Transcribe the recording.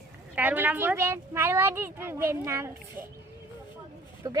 તારું નામ બોલ. બેન, મારું અદિતિબેન નામ છે. તું.